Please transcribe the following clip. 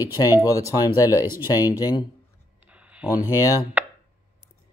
Change while the time's there. Look, it's changing on here.